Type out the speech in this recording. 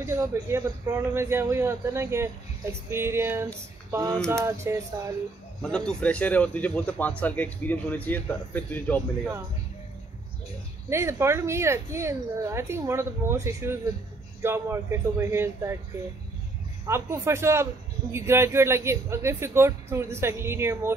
जगह पे किया, but problem है क्या, वही होता है ना कि एक्सपीरियंस 5 साल, 6 साल। मतलब तू फ्रेशर है और तुझे बोलते 5 साल का एक्सपीरियंस होना चाहिए, फिर तुझे जॉब मिलेगा। हाँ। नहीं, the problem यही रहती है। I think one of the most issues with job market over here is that के आपको first of all you graduate, like अगर if you go through this like linear motion.